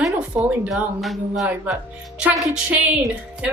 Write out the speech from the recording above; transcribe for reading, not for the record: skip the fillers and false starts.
Kind of falling down, not gonna lie, but chunky chain. And